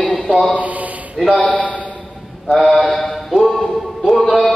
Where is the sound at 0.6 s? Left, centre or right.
Right.